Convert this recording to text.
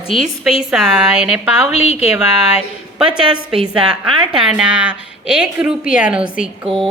25 પૈસા, એને પાવલી કહેવાય. 50 પૈસા, 8 આના, 1 રૂપિયાનો સિક્કો.